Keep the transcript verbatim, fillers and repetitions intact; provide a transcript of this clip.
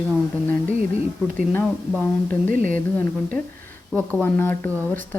ఉంటుందండి. ఇది ఇప్పుడు తిన్నా బాగుంటుంది, లేదు అనుకుంటే ఒక one or two hours.